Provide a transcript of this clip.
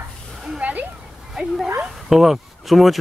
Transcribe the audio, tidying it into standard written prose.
Are you ready? Are you ready? Hold on. Someone.